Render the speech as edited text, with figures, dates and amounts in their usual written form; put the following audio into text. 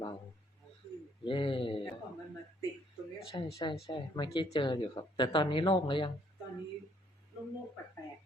บา ขึ้น เย่ แต่ก่อนมันมาติดตรงเนี้ย ใช่ใช่ใช่เมื่อกี้เจออยู่ครับ แต่ตอนนี้โล่งแล้วยัง ตอนนี้โล่งๆแปลก